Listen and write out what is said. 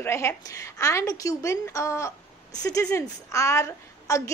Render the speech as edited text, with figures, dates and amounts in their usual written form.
रहे हैं and Cuban citizens are.